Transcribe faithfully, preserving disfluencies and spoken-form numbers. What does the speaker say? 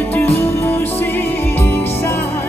Do sing.